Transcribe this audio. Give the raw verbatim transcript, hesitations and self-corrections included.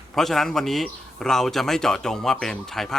เพราะฉะนั้นวันนี้เราจะไม่เจาะจงว่าเป็นชายผ้า